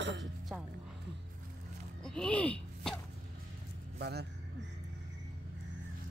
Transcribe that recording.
Chỉ chạy. Bạn ơi.